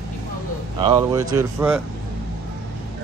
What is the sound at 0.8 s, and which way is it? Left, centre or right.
Speech, centre.